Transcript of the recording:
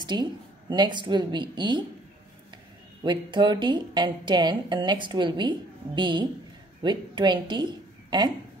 Next will be E with 30 and 10, and next will be B with 20 and